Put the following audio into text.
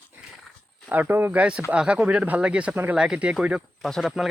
আৰু তো গাইজ, আশা কৰোঁ ভিডিঅ'টো ভাল লাগি আছে। আপোনালোকে লাইক এতিয়াই কৰি দিয়ক, পাছত আপোনালোকে।